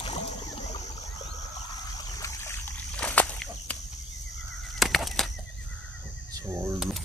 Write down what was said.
So.